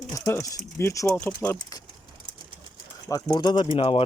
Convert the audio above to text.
Bir çuval toplardık. Bak burada da bina var.